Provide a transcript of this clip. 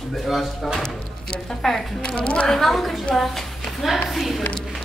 Eu acho que tá lá. Deve estar perto. Não tô nem maluca de lá. Não é possível.